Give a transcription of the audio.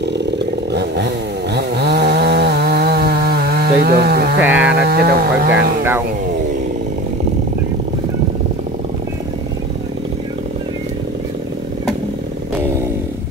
Đi đường cũng xa đó chứ đâu phải gần đâu.